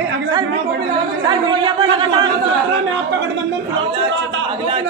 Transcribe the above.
Sir media पर लगातार में आपका गठबंधन।